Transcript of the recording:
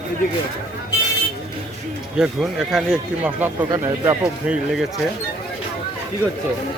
দেখুন, এখানে একটি মশলার দোকানে ব্যাপক ভিড় লেগেছে। কি করছে?